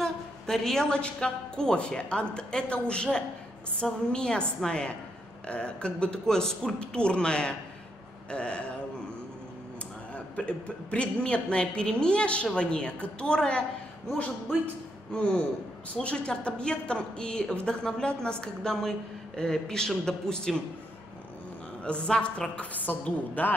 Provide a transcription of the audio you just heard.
Тарелочка кофе. Это уже совместное, как бы такое скульптурное, предметное перемешивание, которое может быть, ну, служить арт-объектом и вдохновлять нас, когда мы пишем, допустим, завтрак в саду, да.